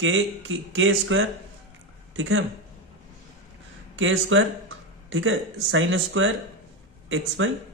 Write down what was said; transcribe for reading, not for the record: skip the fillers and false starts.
के स्क्वायर, ठीक है, के स्क्वायर, ठीक है, sine square x by.